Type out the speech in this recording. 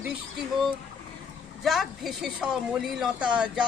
বৃষ্টি হোক, যাক ভেসে সব মলিনতা।